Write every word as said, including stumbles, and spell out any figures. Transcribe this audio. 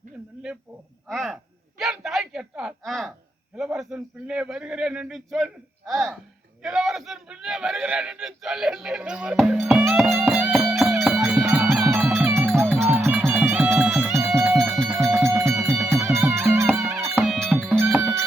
நீ முன்னே போ. ஆ. என் தாய் கேட்டால் ஆ. இளவரசன் பின்னே வருகிறேன் என்று சொல். ஆ. இளவரசன் பின்னே வருகிறேன் என்று சொல்.